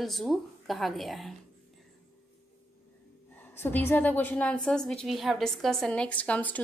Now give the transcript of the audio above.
जू कहा गया है। So these are the question answers which we have discussed, and next comes to